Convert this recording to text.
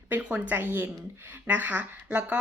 เป็นคนใจเย็นนะคะ แล้วก็